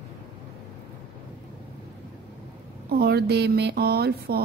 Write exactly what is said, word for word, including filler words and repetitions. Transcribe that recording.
Or they may all fall.